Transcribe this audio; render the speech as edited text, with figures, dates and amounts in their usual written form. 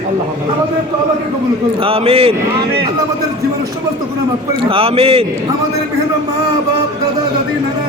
আমাদের তওবাকে কবুল করুন। আমিন। আল্লাহ আমাদের জীবনের সমস্ত গুনাহ মাফ করে দিন। আমিন। আমাদের মেহমান মা বাপ, দাদা দাদি, নানা।